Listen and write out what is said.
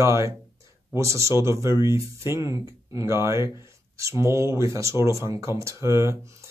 Guy was a sort of very thin guy, small with a sort of uncombed hair.